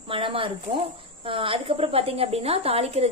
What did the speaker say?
மணமாக இருக்கும். அதுக்கப்புறம் பார்த்தீங்க அப்படின்னா தாளிக்கிறது.